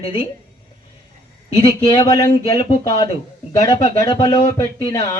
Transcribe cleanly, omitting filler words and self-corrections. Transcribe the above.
ఇది కేవలం గెలుపు కాదు, గడప గడపలో పెట్టిన.